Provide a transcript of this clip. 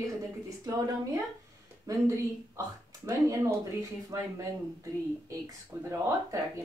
Jy gedink het jy's klaar daarmee. Min 3, ag, min 1 maal 3 gee vir my min 3x kwadraat. Trek een.